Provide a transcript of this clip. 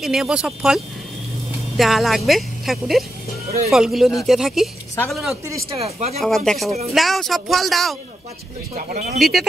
নেবো সব ফল যা লাগবে ঠাকুরের, ফলগুলো নিতে থাকি। আবার দেখাবো। দাও সব ফল দাও, দিতে।